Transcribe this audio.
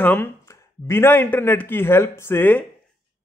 हम बिना इंटरनेट की हेल्प से।